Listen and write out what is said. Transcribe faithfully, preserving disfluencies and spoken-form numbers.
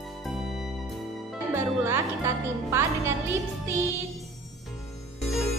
Barulah kita timpa dengan lipstick.